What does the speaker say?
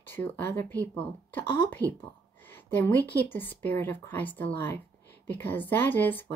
to other people, to all people, then we keep the Spirit of Christ alive, because that is what